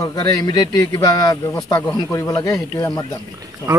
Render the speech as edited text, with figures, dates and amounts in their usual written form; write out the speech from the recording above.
চৰকাৰে ইমিডিয়েটলি কিবা ব্যৱস্থা গ্ৰহণ কৰিব লাগে, সেইটোৱে আমাৰ দাবী।